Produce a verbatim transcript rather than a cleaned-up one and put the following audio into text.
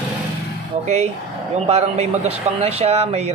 Okay? Yung parang may magaspang na siya, may